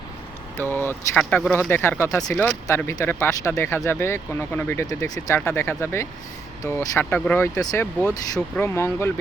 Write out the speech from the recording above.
তো 7টা গ্রহ দেখার কথা ছিল, তার ভিতরে 5টা দেখা যাবে, কোনো কোনো ভিডিওতে দেখছি 4টা দেখা যাবে। তো 7টা গ্রহ হইতেছে বুধ, শুক্র, মঙ্গল,